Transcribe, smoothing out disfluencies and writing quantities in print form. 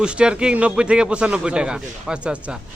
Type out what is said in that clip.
Star king 90 থেকে 95 টাকা। আচ্ছা আচ্ছা।